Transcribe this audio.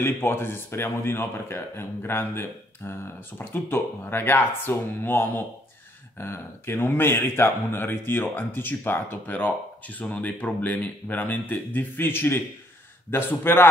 L'ipotesi, speriamo di no, perché è un grande, soprattutto ragazzo, un uomo che non merita un ritiro anticipato, però ci sono dei problemi veramente difficili da superare.